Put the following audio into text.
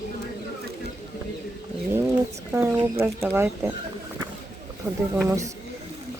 Вінницька область. Давайте подивимось.